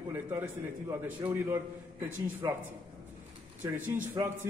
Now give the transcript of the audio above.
Colectare selectivă a deșeurilor pe 5 fracții. Cele 5 fracții.